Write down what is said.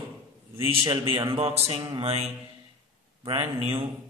We shall be unboxing my brand new